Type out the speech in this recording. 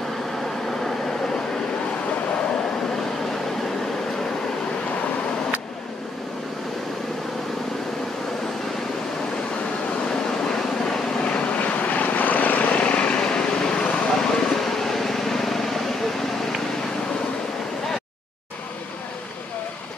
(no speech)